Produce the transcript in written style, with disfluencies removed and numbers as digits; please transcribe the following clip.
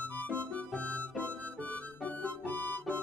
(no speech)